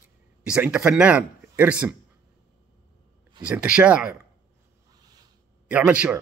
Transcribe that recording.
إذا أنت فنان ارسم، إذا أنت شاعر اعمل شعر.